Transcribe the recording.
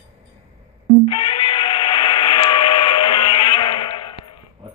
(no speech)